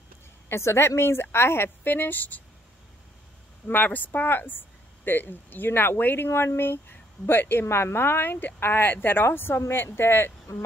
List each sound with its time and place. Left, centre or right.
0.5 s speech: left
1.9 s speech: left
3.6 s speech: left
9.6 s speech: left